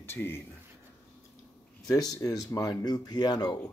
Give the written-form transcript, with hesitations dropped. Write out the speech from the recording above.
This is my new piano.